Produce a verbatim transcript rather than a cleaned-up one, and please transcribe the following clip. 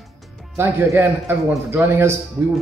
Thank you again, everyone, for joining us. We will